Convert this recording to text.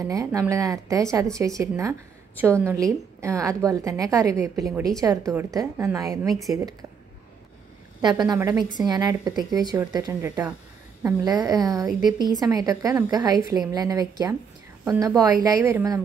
തന്നെ നമ്മൾ നേരത്തെ ചതച്ച് വെച്ചിരുന്ന ചുവന്നുള്ളിയും അതുപോലെ തന്നെ കറിവേപ്പിലയും കൂടി ചേർത്ത് കൊടുത്ത് നന്നായി ഒന്ന് മിക്സ് ചെയ്തെടുക്കുക. ഇതപ്പോൾ നമ്മുടെ മിക്സ് ഞാൻ അടുപ്പത്തേക്ക് വെച്ച് കൊടുത്തിട്ടുണ്ട് കേട്ടോ. നമ്മൾ ഇതിപ്പോൾ ഈ സമയത്തൊക്കെ നമുക്ക് ഹൈ ഫ്ലെയിമിൽ തന്നെ വെക്കാം. ഒന്ന് ബോയിലായി വരുമ്പോൾ നമുക്ക്